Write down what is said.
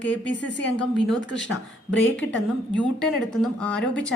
KPCC അംഗം Vinod Krishna ബ്രേക്കിട്ടെന്നും U-turn എടുത്തെന്നും ആരോപിച്ച.